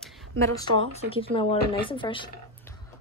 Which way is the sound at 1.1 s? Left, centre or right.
Centre.